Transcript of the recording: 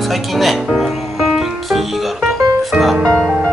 最近ね、人気があると思うんですが。